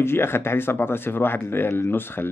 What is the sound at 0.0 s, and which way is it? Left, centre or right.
Speech, left.